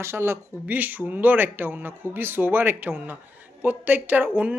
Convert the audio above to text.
মাশাআল্লাহ, খুবই সুন্দর একটা ওড়না, খুবই সোবার একটা ওড়না। প্রত্যেকটার ওড়না।